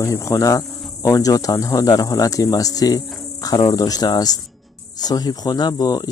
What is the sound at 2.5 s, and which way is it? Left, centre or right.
Insect, left.